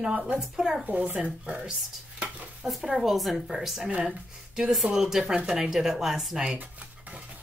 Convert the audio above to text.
You know what, let's put our holes in first. Let's put our holes in first. I'm going to do this a little different than I did it last night.